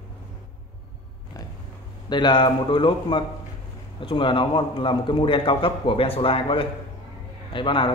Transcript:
Đấy. Đây là một đôi lốp mà nói chung là nó là một cái model cao cấp của Specialized các bác ơi. Đấy, bác nào.